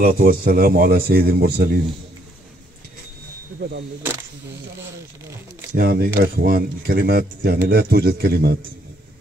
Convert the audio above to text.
والصلاة والسلام على سيد المرسلين. يعني يا إخوان، الكلمات يعني لا توجد كلمات.